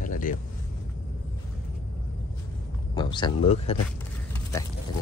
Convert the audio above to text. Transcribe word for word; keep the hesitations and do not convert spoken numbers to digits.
Là đều màu xanh mướt hết á. Đây.